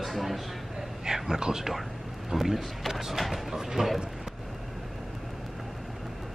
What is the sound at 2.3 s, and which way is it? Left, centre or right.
Speech, centre.